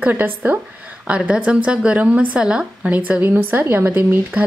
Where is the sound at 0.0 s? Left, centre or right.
Right.